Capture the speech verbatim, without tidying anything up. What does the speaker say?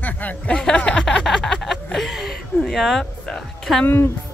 Yep. So come.